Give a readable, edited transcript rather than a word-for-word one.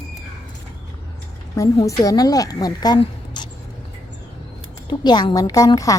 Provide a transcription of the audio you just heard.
เหมือนหูเสือนั่นแหละเหมือนกัน ทุกอย่างเหมือนกันค่ะ